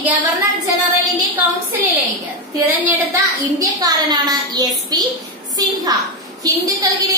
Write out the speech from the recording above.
Governor ജനറലിന്റെ കൗൺസിലിലേക്ക് തിരഞ്ഞെടുത്ത ഇന്ത്യക്കാരനാണ് SP Sinha. ഹിന്ദുക്കൾക്കിടയിൽ.